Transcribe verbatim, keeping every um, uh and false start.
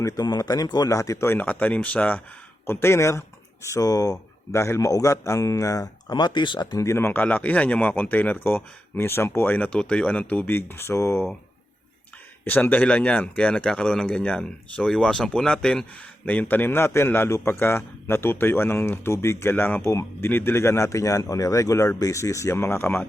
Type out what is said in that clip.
Nitong mga tanim ko, lahat ito ay nakatanim sa container. So dahil maugat ang uh, kamatis at hindi naman kalakihan yung mga container ko, minsan po ay natutuyuan ng tubig. So isang dahilan yan kaya nagkakaroon ng ganyan. So iwasan po natin na yung tanim natin, lalo pagka natutuyuan ng tubig, kailangan po dinidiligan natin yan on a regular basis yung mga kamatis.